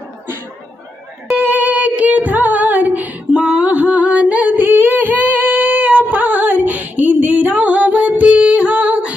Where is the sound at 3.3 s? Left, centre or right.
Centre.